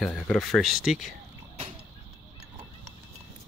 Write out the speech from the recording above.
Okay, I've got a fresh stick.